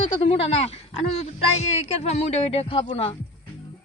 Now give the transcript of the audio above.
তো মোটা না, আমি তো টাই কেরফা মুডে ওইটা খাবো না।